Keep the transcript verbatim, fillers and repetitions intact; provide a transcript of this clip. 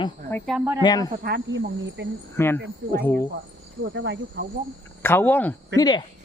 ไปจำบ่ได้ แม่น ว่าสถานที่หม่องนี้เป็น แม่น เป็นชื่อ โอ้โห ว่าหยังก็รู้แต่ว่าอยู่เขาวง เขาวงนี่เด้